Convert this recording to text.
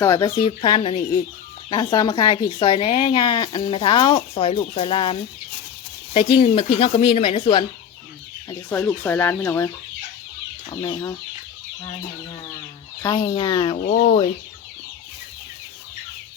ซอยไป10,000อันนี้อีกร้านซอยมาขายพริกซอยแหน่ยาอันแม่เท้าซอยลูกซอยหลาน แต่จริงมะพริกเขาก็มีนะแม่ในสวน อันนี้ซอยลูกซอยหลานพี่น้องเอ้ย เอาแม่เขา ขายให้ยา ขายให้ยาโอ้ย